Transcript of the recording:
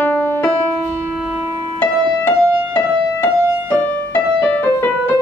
(no speech)